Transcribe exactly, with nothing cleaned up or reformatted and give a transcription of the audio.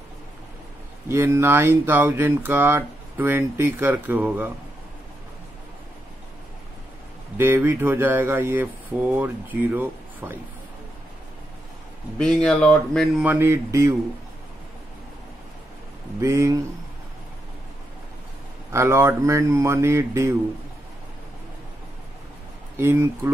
ये nine thousand का twenty करके होगा, डेबिट हो जाएगा ये four zero five. Being allotment money due, being allotment money due include.